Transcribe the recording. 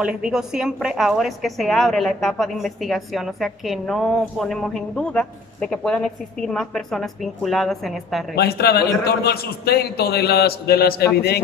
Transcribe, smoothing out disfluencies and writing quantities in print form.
Les digo siempre, ahora es que se abre la etapa de investigación, o sea que no ponemos en duda de que puedan existir más personas vinculadas en esta red. Magistrada, en torno al sustento de las evidencias.